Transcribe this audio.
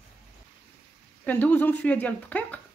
كندوزهم شوية ديال الدقيق.